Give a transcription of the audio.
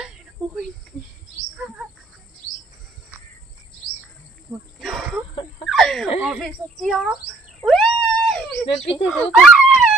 मैं पीछे से ऊपर।